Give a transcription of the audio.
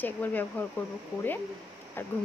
একবার ব্যবহার করব করে আর ঘুম।